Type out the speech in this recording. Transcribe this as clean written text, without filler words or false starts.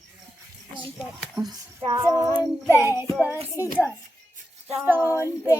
Stone, paper, scissor. Stone.